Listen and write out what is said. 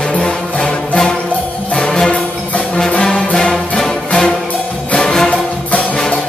(no speech)